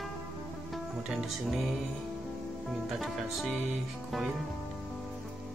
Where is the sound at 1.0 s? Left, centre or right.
Centre.